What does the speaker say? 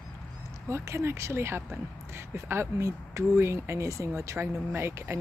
What can actually happen without me doing anything or trying to make